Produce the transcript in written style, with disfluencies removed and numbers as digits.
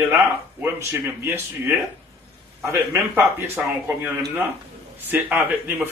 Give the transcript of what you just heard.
La, ou wè m cheve m byen siye, avèk menm papye sa ankò m gen nan men m nan, se avèk li mwen.